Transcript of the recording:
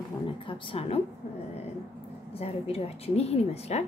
የሆነ ካብሳ ነው። የዛሬው ቪዲዮአችን ይህን ይመስላል።